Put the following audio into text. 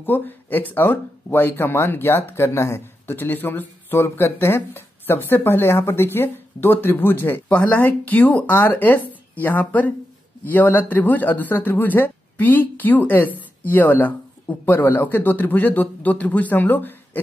को x और y का मान ज्ञात करना है। तो चलिए इसको हम लोग सोल्व करते हैं। सबसे पहले यहाँ पर देखिए दो त्रिभुज है, पहला है QRS, यहाँ पर ये वाला त्रिभुज, और दूसरा त्रिभुज है PQS, ये वाला ऊपर वाला। ओके, दो त्रिभुज है, दो त्रिभुज से हम लोग